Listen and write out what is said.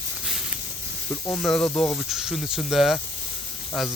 Bir 10 dənə də doğub 2-3 gün içində. Əziz.